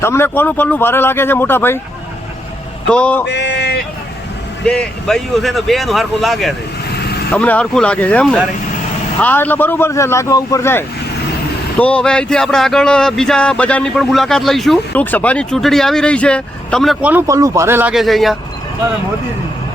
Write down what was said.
તમને કોનું પલ્લું ભારે લાગે છે મોટા ભાઈ? તો બે બે ભાઈઓ છે તો બે નું હરખું લાગે છે. તમને હરખું લાગે છે એમ ને? હા, એટલે બરોબર છે, લાગવા ઉપર જાય. તો હવે અહીંથી આપણે આગળ બીજા બજારની પણ મુલાકાત લઈશું. લોકસભાની ચૂંટણી આવી રહી છે, તમને કોનું પલ્લું ભારે લાગે છે અહીંયા? મોદી.